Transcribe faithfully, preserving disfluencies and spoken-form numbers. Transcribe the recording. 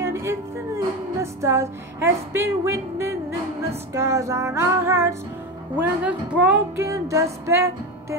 And it's in the stars has been written in the scars on our hearts. When there's broken dust back.